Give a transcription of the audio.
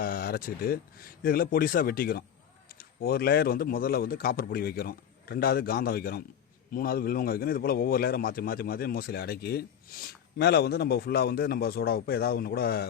அரைச்சிக்கிட்டு இதுங்களை பொடிசாக வெட்டிக்கிறோம். ஒரு லேயர் வந்து முதல்ல வந்து காப்பர் பொடி வைக்கிறோம், ரெண்டாவது காந்தம் வைக்கிறோம், மூணாவது வில்வங்க வைக்கிறோம். இது போல் ஒவ்வொரு லேயரை மாற்றி மாற்றி மாற்றி மூசையில் அடக்கி மேலே வந்து நம்ம ஃபுல்லாக வந்து நம்ம சோடா உப்பு ஏதாவது ஒன்று கூட.